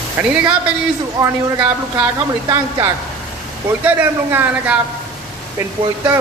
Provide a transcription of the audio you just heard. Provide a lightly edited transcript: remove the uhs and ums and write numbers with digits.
คันนี้นะครับเป็น Isuzu All New นะครับ ลูกค้าเข้ามาติดตั้งจากโปรเจคเตอร์เดิมโรงงานนะครับ เป็นโปรเจคเตอร์